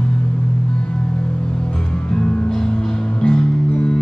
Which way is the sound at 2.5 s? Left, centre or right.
Centre.